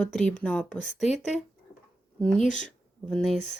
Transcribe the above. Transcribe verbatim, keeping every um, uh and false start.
Потрібно опустити ніж вниз.